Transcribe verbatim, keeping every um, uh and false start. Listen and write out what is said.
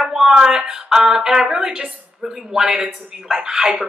I want. Um, and I really just really wanted it to be like hyper